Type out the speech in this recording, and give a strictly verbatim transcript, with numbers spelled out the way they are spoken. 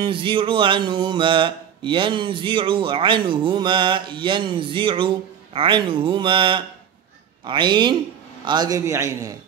यंज़िउ अन्हुमा यंज़िउ अन्हुमा यंज़िउ अन्हुमा, ऐन आगे भी ऐन है।